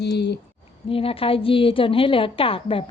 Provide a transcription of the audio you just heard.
ยี นี่นะคะ ยีจนให้เหลือกากแบบ